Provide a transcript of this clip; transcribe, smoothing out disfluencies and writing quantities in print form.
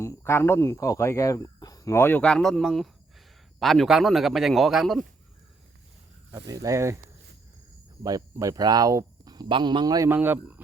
กลางน้นก็เคยแก งออยู่กลางน้นมั้ง ปาล์มอยู่กลางน้นนะครับไม่ใช่งอกลางน้น ครับนี่เลย ใบพร้าวบังมังอะไรมังครับ